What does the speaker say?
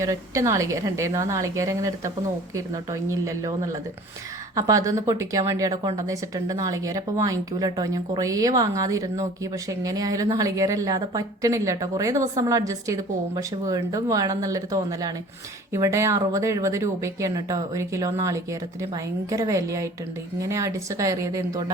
ഒരൊറ്റ നാളികേരം ഉണ്ടായിരുന്നു. ആ നാളികേരം ഇങ്ങനെ എടുത്തപ്പോൾ നോക്കിയിരുന്നു കേട്ടോ, ഇനിയില്ലല്ലോ എന്നുള്ളത്. അപ്പോൾ അതൊന്ന് പൊട്ടിക്കാൻ വേണ്ടി അവിടെ കൊണ്ടുവന്ന് വെച്ചിട്ടുണ്ട് നാളികേരം. അപ്പോൾ വാങ്ങിക്കൂല കേട്ടോ. ഞാൻ കുറേ വാങ്ങാതെ ഇരുന്ന് നോക്കി, പക്ഷെ എങ്ങനെയായാലും നാളികേരം ഇല്ലാതെ പറ്റണില്ല കേട്ടോ. കുറേ ദിവസം നമ്മൾ അഡ്ജസ്റ്റ് ചെയ്ത് പോകും, പക്ഷെ വീണ്ടും വേണം എന്നുള്ളൊരു തോന്നലാണ്. ഇവിടെ 60-70 രൂപയ്ക്കാണ് കേട്ടോ ഒരു കിലോ നാളികേരത്തിന്. ഭയങ്കര വിലയായിട്ടുണ്ട്. ഇങ്ങനെ അടിച്ച് കയറിയത് എന്തുകൊണ്ടാണ്?